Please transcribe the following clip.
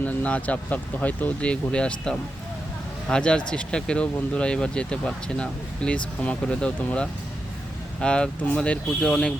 না চাপ থাকতো হয়তো যে ঘুরে আসতাম। হাজার চেষ্টা করেও বন্ধুরা এবার যেতে পারছে না, প্লিজ ক্ষমা করে দাও তোমরা। আর তোমাদের পুজো অনেক।